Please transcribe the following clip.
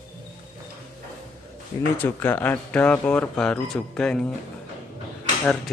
Ini juga ada power baru juga ini. RD.